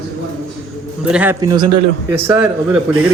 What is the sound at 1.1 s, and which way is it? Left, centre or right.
A man's voice, centre.